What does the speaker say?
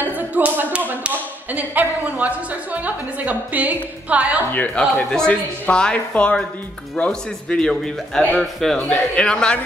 And it's like throw up and throw up and throw up, and then everyone watching starts throwing up, and it's like a big pile. Okay, this is by far the grossest video we've ever filmed, and I'm not even